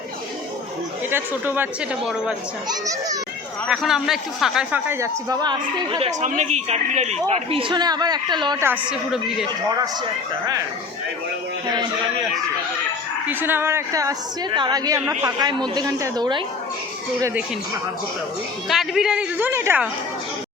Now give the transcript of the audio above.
এটা ছোট বাচ্চা, এটা বড় বাচ্চা। এখন আমরা একটু ফাঁকায় ফাঁকায় যাচ্ছি। বাবা আসতেই। সামনে কি কাঠবিড়ালি? ও, পিছনে আবার একটা লট আসছে পুরো ভিড়ে। ঝড় আসছে একটা, হ্যাঁ। হ্যাঁ, পিছনে আবার একটা আসছে। তার আগে আমরা ফাঁকায় মধ্যেখানটায় দৌড়াই, দৌড়ে দেখে নি। কাঠবিড়ালি দুজন এটা।